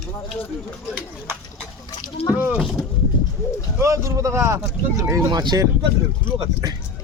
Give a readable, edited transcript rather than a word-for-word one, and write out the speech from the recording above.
এই মাছের।